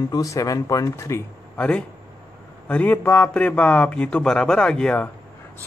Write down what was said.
Into 7.3। अरे अरे बाप रे बाप, ये तो बराबर आ गया।